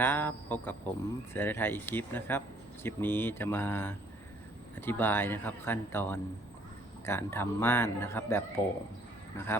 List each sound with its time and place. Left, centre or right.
0.0 s speech: centre